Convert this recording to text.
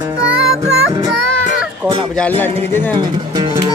Kau nak berjalan ni kerjanya.